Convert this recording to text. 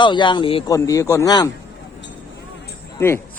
อย่างดี ก้นดีก้นงาม นี่